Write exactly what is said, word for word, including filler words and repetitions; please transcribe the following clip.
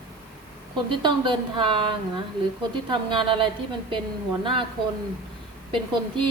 คนที่ต้องเดินทางนะหรือคนที่ทำงานอะไรที่มันเป็นหัวหน้าคน เป็นคนที่